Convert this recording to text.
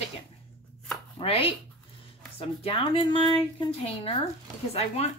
Sticking, right? So I'm down in my container because I want